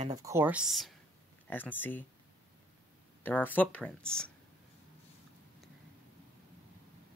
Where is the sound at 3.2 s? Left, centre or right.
Centre.